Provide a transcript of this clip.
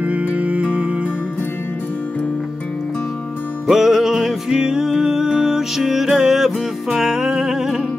But if you should ever find